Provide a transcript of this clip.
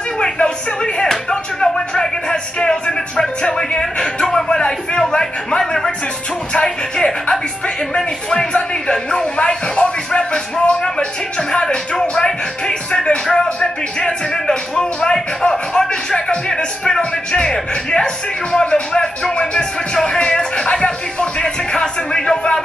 You ain't no silly him. Don't you know a dragon has scales and it's reptilian? Doing what I feel like, my lyrics is too tight. Yeah, I be spitting many flames, I need a new mic. All these rappers wrong, I'ma teach them how to do right. Peace to the girls that be dancing in the blue light. On the track, I'm here to spit on the jam. Yeah, I see you on the left doing this with your hands. I got people dancing constantly, your vibe.